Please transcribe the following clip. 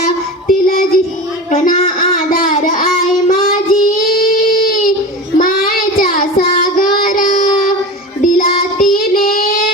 तिला जीवना आधार आहे माझी मायेचा सागर दिला तिने.